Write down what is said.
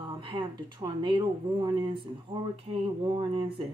have the tornado warnings and hurricane warnings.